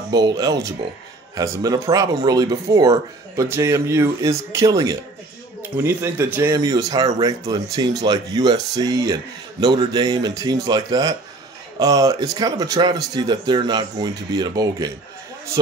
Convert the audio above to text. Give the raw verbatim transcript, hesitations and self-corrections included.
Bowl eligible. Hasn't been a problem really before, but J M U is killing it. When you think that J M U is higher ranked than teams like U S C and Notre Dame and teams like that, uh, it's kind of a travesty that they're not going to be in a bowl game.